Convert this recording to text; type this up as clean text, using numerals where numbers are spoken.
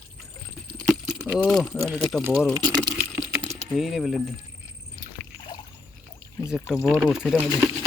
ও, এটা একটা বড় এই লেভেলের দিন, এই যে একটা বড় উঠছে এটার মধ্যে।